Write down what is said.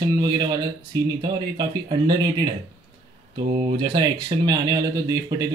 वगैरह वाला सीन नहीं था और ये काफ़ी अंडररेटेड है। तो जैसा एक्शन में आने वाला तो देव पटेल।